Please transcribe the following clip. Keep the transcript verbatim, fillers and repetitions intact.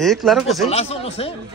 Sí, claro que sí. Pozolazo, no sé.